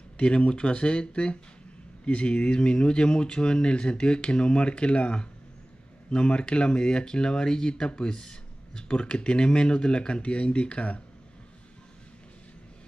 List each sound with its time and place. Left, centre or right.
0.4 s speech: left